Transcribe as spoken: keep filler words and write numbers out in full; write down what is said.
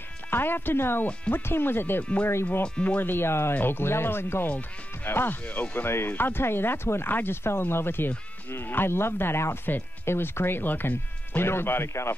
I have to know, what team was it that where he wore, wore the uh, yellow Oakland A's. and gold? Ah, That was the Oakland A's. I'll tell you, that's when I just fell in love with you. Mm-hmm. I love that outfit. It was great looking. You know, Everybody kind of